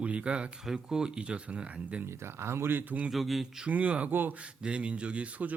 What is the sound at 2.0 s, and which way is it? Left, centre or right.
Speech, right.